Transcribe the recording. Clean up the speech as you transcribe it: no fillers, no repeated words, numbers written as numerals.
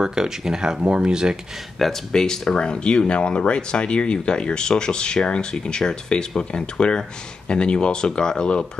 Workouts, you can have more music that's based around you. Now on the right side here, you've got your social sharing, so you can share it to Facebook and Twitter. And then you've also got a little